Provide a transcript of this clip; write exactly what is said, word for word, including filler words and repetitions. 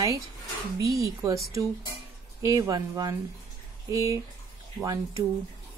Right, B equals to A one one, A one two.